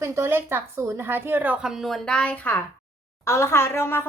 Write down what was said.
เป็นตัวเลขจากสูตรนะคะที่เราคำนวณได้ค่ะ เอาละค่ะ เรามา